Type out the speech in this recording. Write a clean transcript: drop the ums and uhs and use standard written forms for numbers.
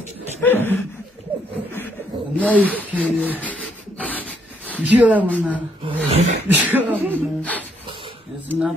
ན་ཡི་ཁེ། ཡ་མ་ན། ཡ་མ་ན། ཡ་ན།